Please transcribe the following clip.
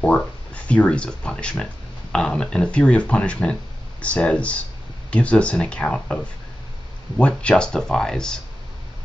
Or theories of punishment. And a theory of punishment gives us an account of what justifies